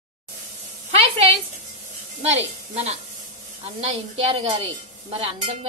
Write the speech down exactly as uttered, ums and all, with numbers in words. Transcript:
Hi friends, మరి మన అన్న ఎన్టీఆర్ గారి మరి అందం.